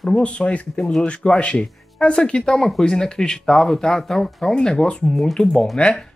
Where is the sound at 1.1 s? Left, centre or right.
Left.